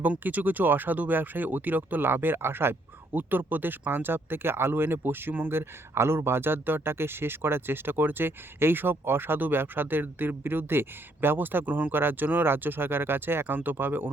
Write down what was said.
এবং কিছু কিছু অসাধু ব্যবসায়ী অতিরিক্ত লাভের আশায় উত্তরপ্রদেশ, পাঞ্জাব থেকে আলু এনে পশ্চিমবঙ্গের আলুর বাজার দরটাকে শেষ করার চেষ্টা করছে। এই সব অসাধু ব্যবসাদের বিরুদ্ধে ব্যবস্থা গ্রহণ করার জন্য রাজ্য সরকারের কাছে একান্তভাবে।